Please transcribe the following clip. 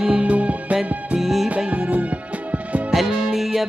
له بدي بيروت، قال لي يا.